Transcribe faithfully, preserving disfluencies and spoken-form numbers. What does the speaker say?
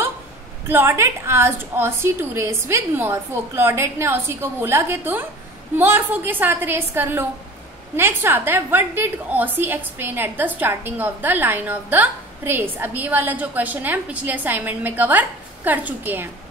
Claudette asked Ossie to race with Morpho. Claudette ने Aussie को बोला कि तुम मॉर्फो के साथ रेस कर लो। नेक्स्ट आता है what did Ossie explain at the starting of the line of the race. अब ये वाला जो क्वेश्चन है हम पिछले असाइनमेंट में कवर कर चुके हैं।